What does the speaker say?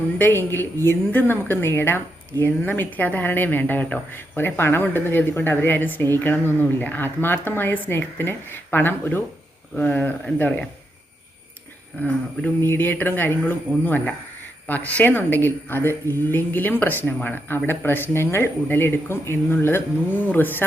ഉണ്ട് എങ്കിൽ എന്ത് നമുക്ക് നേടാം എന്ന മിഥ്യാധാരണയും വേണ്ട കേട്ടോ. കുറേ പണമുണ്ടെന്ന് കരുതിക്കൊണ്ട് അവരെ ആരും സ്നേഹിക്കണം എന്നൊന്നുമില്ല. ആത്മാർത്ഥമായ സ്നേഹത്തിന് പണം ഒരു എന്താ പറയുക, ഒരു മീഡിയേറ്ററും കാര്യങ്ങളും ഒന്നുമല്ല. പക്ഷേ എന്നുണ്ടെങ്കിൽ അത് ഇല്ലെങ്കിലും പ്രശ്നമാണ്. അവിടെ പ്രശ്നങ്ങൾ ഉടലെടുക്കും എന്നുള്ളത് 100%